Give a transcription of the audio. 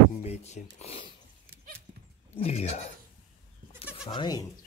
Mädchen. Ja. Fein.